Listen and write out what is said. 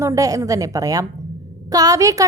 എന്ന് തന്നെ പറയാം. കാവ്യയെ.